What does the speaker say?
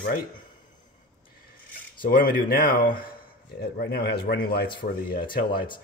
Right. So what I'm going to do now, right now it has running lights for the tail lights.